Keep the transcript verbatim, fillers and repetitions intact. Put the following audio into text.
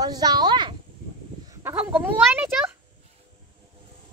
Có gió này, mà không có muỗi nữa chứ.